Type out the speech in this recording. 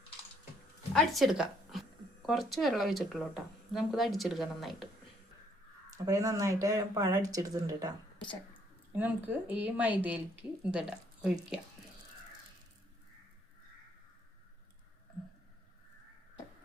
അടിച്ചെടുക്കാം. കുറച്ച് വെള്ളം ഒഴിച്ചിട്ടുള്ളൂ കേട്ടോ. നമുക്കിത് അടിച്ചെടുക്കാം നന്നായിട്ട്. അപ്പോൾ ഇത് നന്നായിട്ട് പഴം അടിച്ചെടുത്തിട്ടുണ്ട് കേട്ടോ. ഇനി നമുക്ക് ഈ മൈദയിലേക്ക് ഇതിടാം, ഒഴിക്കാം.